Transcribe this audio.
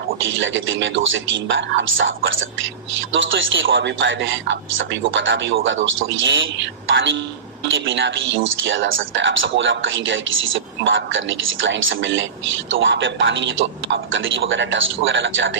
आपको ठीक लगे दिन में 2 से 3 बार हम साफ कर सकते हैं। दोस्तों इसके एक और भी फायदे हैं, आप सभी को पता भी होगा दोस्तों, ये पानी के बिना भी यूज किया जा सकता है। आप सपोज आप कहीं गए किसी से बात करने, किसी क्लाइंट से मिलने, तो वहां पे पानी नहीं है तो आप गंदगी वगैरह डस्ट वगैरह लग जाते हैं।